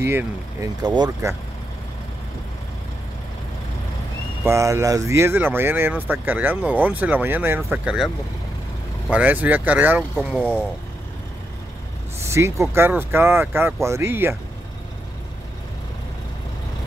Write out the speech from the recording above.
En Caborca. Para las 10 de la mañana ya no están cargando, 11 de la mañana ya no están cargando. Para eso ya cargaron como 5 carros cada cuadrilla.